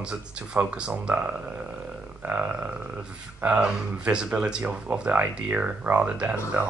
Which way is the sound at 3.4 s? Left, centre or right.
Centre.